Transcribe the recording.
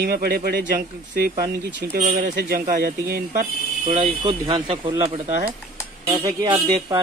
में पड़े पड़े जंक से, पानी की छींटे वगैरह से जंक आ जाती है इन पर, थोड़ा इसको ध्यान से खोलना पड़ता है। जैसे कि आप देख पा